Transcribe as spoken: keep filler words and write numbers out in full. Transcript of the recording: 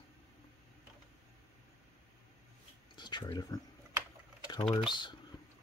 Let's try different colors.